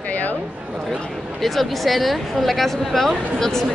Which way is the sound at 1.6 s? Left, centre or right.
Centre.